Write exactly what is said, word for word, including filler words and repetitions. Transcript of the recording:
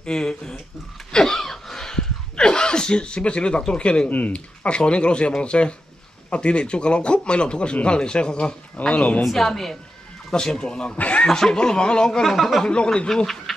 E si si pe doctor khian a thlonin ka lo siam ang che a ti ni chu ka lo khup mai lo thu ka hrilh nghal ni se kha kha. A lo mom. Siam e. Na siam chuang nang. Siam dawn lovang alawm ka lo thu ka hrilh lawk ani chu.